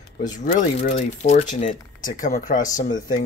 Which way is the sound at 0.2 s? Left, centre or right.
Left.